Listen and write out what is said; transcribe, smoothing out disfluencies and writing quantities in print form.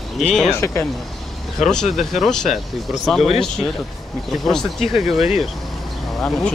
Нет. Хорошая камера. Хорошая, да хорошая. Ты просто говоришь тихо. Этот микрофон. Ты просто тихо говоришь. А ладно,